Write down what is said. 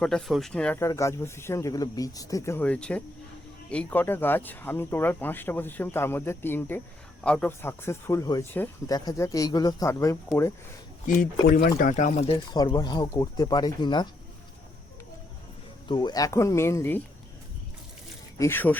কটা সজনে ডাঁটার গাছ বসিয়েছিলাম, যেগুলো বীজ থেকে হয়েছে। এই কটা গাছ আমি টোটাল 5টা বসেছিলাম, তার মধ্যে 3টে out of successful হয়েছে। দেখা যাক এইগুলো সার্ভাইভ করে কি পরিমাণ ডাঁটা আমাদের সরবরাহ করতে পারে কি না। তো এখন মেনলি এই।